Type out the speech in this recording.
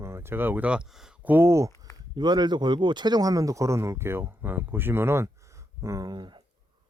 제가 여기다가 그 URL도 걸고 최종 화면도 걸어 놓을게요. 보시면은.